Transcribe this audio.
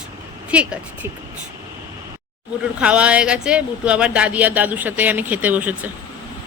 ঠিক আছে, ঠিক আছে। বুটুর খাওয়া হয়ে গেছে। বুটু আবার দাদি আর দাদুর সাথে এখানে খেতে বসেছে।